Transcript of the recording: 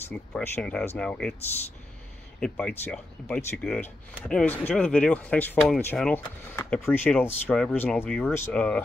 And the compression it has now, it bites you. It bites you good. Anyways, enjoy the video. Thanks for following the channel. I appreciate all the subscribers and all the viewers.